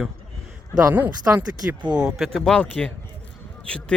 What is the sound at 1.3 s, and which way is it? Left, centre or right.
Speech, right.